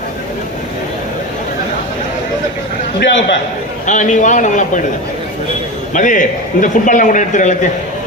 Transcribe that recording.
இப்படி வாங்கப்பா. நீங்கள் வாங்கினவங்களாம் போயிடுங்க. மதி, இந்த ஃபுட்பால்லாம் கூட எடுத்துரு எல்லாத்தையும்.